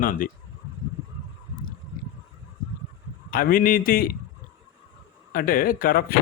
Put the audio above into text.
అవినీతి అంటే కరప్షన్.